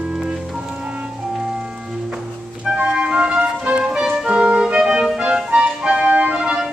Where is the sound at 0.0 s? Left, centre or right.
Centre.